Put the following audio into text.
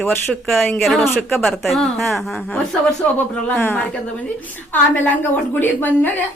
ವರ್ಷಕ್ಕ ಹಿಂಗ 2 ವರ್ಷಕ್ಕ ಬರ್ತಾ ಇದ್ವಿ. ಹಾ ಹಾ ಹಾ ವರ್ಷ ವರ್ಷ ಒಬ್ಬೊಬ್ರಲ್ಲ ಹಂಗ್ ಮಾಡ್ಕೊಂತ ಬಂದ್ವಿ. ಆಮೇಲೆ ಹಂಗ ಒಟ್ಟು ಗುಡಿಗೆ ಬಂದ್ಮೇಲೆ.